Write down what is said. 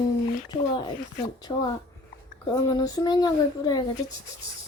좋아, 알겠어. 좋아. 그러면은 수면약을 뿌려야겠지.